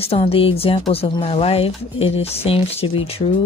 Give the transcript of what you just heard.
Based on the examples of my life, it seems to be true.